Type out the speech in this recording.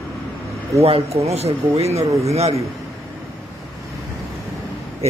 Cual conoce el gobierno revolucionario.